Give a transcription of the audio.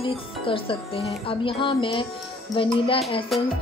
Mix कर सकते हैं। अब यहाँ मैं वनीला एसेंस।